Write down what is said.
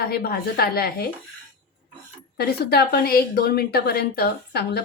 हे भाजत आलं आहे, तरीसुद्धा आपण 1-2 मिनटापर्यंत चांगलं.